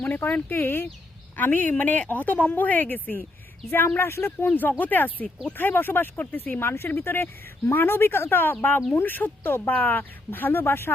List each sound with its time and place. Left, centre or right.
0.0 s speech: left
3.7 s speech: left
6.7 s speech: left